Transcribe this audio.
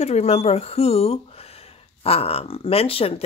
Could remember who mentioned